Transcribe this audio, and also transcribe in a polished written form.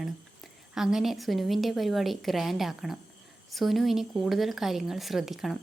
അങ്ങനെ സുനുവിന്റെ പരിപാടി ഗ്രാൻഡ് ആക്കണം. സുനു ഇനി കൂടുതൽ കാര്യങ്ങൾ ശ്രദ്ധിക്കണം.